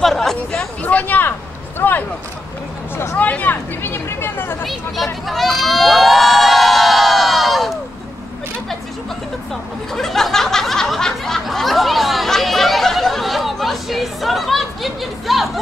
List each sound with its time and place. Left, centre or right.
0.0 s chatter: centre
0.8 s speech: left
3.2 s speech: left
3.8 s speech: left
4.6 s crowd: centre
9.9 s snicker: centre